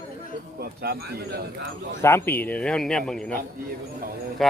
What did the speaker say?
ขวบ 3 ปีแล้ว 3 ปีเนี่ย แนมเบิ่งนี่เนาะ 3 ปีเพิ่งเขาเลย คร